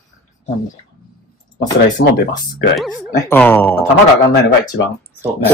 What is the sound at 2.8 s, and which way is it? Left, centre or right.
A man's voice, centre.